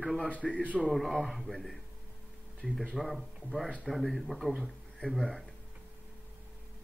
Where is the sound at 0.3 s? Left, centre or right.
Left.